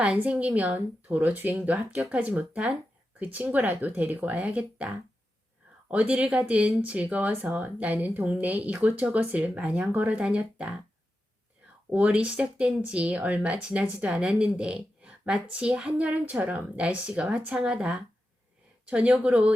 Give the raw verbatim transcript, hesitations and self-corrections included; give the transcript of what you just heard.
안 생기면 도로 주행도 합격하지 못한 그 친구라도 데리고 와야겠다. 어디를 가든 즐거워서 나는 동네 이곳저곳을 마냥 걸어 다녔다. 오월이 시작된 지 얼마 지나지도 않았는데 마치 한여름처럼 날씨가 화창하다. 저녁으로.